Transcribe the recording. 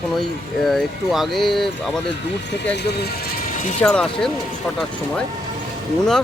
ওই একটু আগে আমাদের দূর থেকে একজন টিচার আসেন 6টার সময়, ওনার।